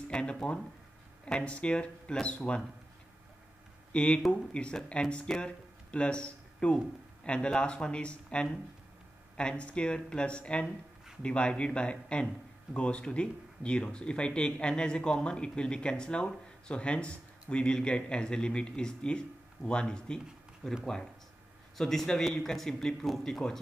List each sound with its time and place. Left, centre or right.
0.1 s speech: centre
3.9 s speech: centre